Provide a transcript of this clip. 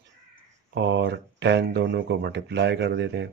और 10 दोनों को मल्टीप्लाई कर देते हैं।